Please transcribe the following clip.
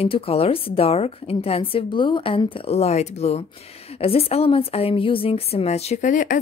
In two colors, dark, intensive blue and light blue. These elements I am using symmetrically at